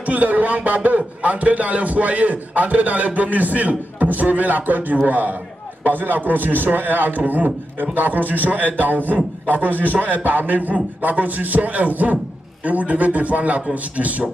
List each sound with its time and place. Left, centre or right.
0.0 s a man's voice: right